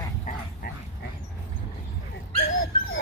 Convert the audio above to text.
(no speech)